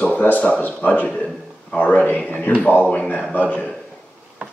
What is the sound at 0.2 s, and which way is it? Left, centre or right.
A man's voice, left.